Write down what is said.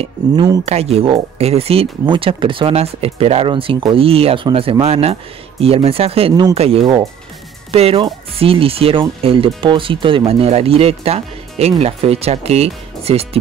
Nunca llegó. Es decir, muchas personas esperaron 5 días, una semana y el mensaje nunca llegó. Pero sí le hicieron el depósito de manera directa en la fecha que se estipuló.